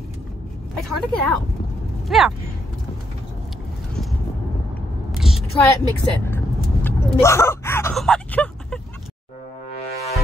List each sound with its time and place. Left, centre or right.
0.7 s a woman's voice: centre
5.1 s a sound: centre
5.5 s speech: centre
9.8 s music: centre